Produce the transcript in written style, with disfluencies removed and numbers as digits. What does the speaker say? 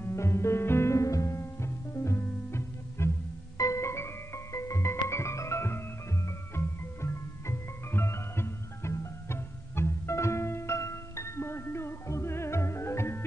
Mas no poder.